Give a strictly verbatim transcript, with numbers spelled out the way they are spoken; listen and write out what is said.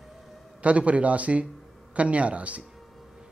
తదుపరి రాశి కన్యారాశి.